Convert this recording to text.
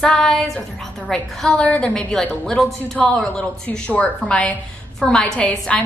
Size, or they're not the right color. They're maybe like a little too tall or a little too short for my taste.